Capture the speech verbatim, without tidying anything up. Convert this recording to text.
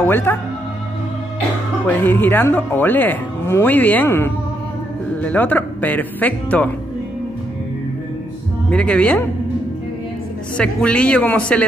Vuelta. Puedes ir girando. ¡Ole! Muy bien. El otro. Perfecto. Mire qué bien. Ese culillo como se le